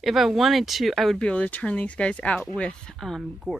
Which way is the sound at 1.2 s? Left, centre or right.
Centre.